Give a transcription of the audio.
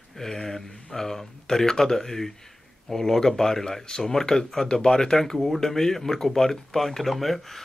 Dariiqada ay oo looga baari lahay. So marka hadda baaritaankii wuu u dhameeyey. Markuu baaritaanka dhameeyo.